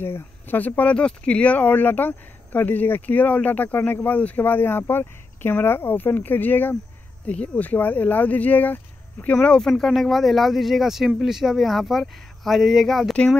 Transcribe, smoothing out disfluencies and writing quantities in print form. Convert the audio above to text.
जाएगा। सबसे पहले दोस्त clear all data कर दीजिएगा। Clear all data करने के बाद उसके बाद यहाँ पर कैमरा ओपन कीजिएगा। देखिए उसके बाद अलाउ दीजिएगा। कैमरा ओपन करने के बाद अलाउ दीजिएगा। सिंपली से अब यहाँ पर आ जाइएगा। अब सेटिंग में।